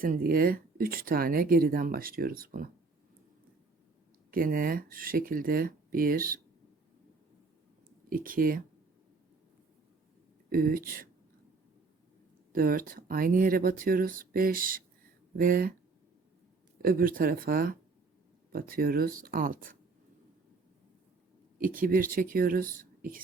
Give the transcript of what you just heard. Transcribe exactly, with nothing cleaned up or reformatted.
Diye üç tane geriden başlıyoruz bunu. Gene şu şekilde bir, iki, üç, dört, aynı yere batıyoruz, beş ve öbür tarafa batıyoruz, altı. iki bir çekiyoruz, iki.